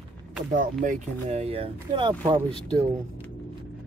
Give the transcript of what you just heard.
About making a, and I'll probably still